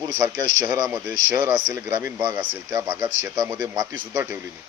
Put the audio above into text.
सारख्या शहरामध्ये, शहर असेल, ग्रामीण भाग असेल, त्या भागात शेतामध्ये मातीसुद्धा ठेवली नाही.